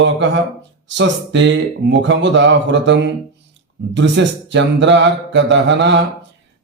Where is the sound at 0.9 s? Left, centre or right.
Right.